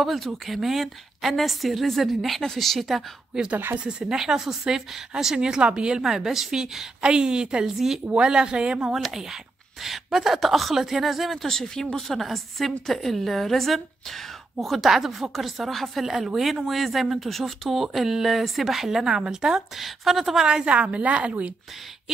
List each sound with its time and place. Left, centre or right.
0.0 s speech: centre
3.3 s a woman's voice: centre
6.0 s a woman's voice: centre
7.7 s speech: centre
8.1 s a woman's voice: centre
8.8 s speech: centre
19.8 s speech: centre
20.4 s a woman's voice: centre